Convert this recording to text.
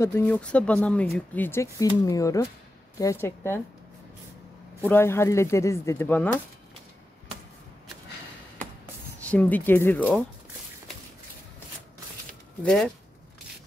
Kadın yoksa bana mı yükleyecek bilmiyorum. Gerçekten burayı hallederiz dedi bana. Şimdi gelir o. Ve